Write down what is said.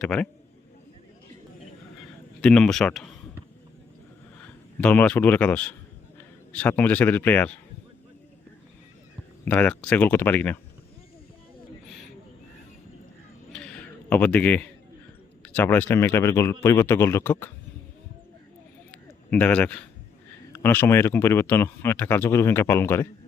পারে। 3 নম্বর shot, Dharmaraj football একাদশ, 7 নম্বর জার্সিদের player, দেখা যাক সে গোল করতে পারে কিনা। অপরদিকে চাপড়া ইসলামী ক্লাবের গোল পরিবর্তন গোলরক্ষক, দেখা যাক। অনেক সময় এরকম পরিবর্তন একটা কার্যকরী ভূমিকা পালন করে।